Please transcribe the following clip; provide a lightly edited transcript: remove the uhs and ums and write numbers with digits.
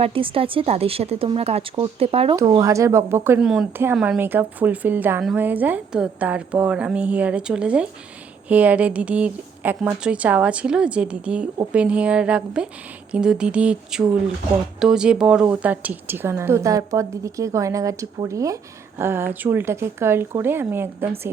Artist আছে, তাদের সাথে তোমরা কাজ করতে পারো। তো হাজার বকবকের মধ্যে আমার মেকআপ ফুলফিল ডান হয়ে যায়। তো তারপর আমি হেয়ারে চলে যাই। হেয়ারে দিদির একমাত্রই চাওয়া ছিল যে দিদি ওপেন হেয়ার রাখবে, কিন্তু দিদির চুল কত যে বড় তার ঠিক ঠিকানা। তো তারপর দিদিকে গয়নাগাটি পরিয়ে চুলটাকে কার্ল করে আমি একদম সেট।